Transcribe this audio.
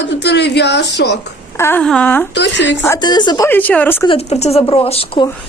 Тут дерев'яшок. Ага. Точно, як А ти не забув нічого розказати про цю заброшку?